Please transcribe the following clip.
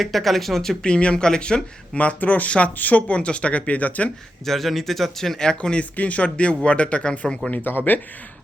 একটা কালেকশন হচ্ছে premium collection, মাত্র 750 টাকায় পেয়ে যাচ্ছেন। যারা যা নিতে চাচ্ছেন এখনই স্ক্রিনশট দিয়ে অর্ডারটা কনফার্ম করে নিতে হবে।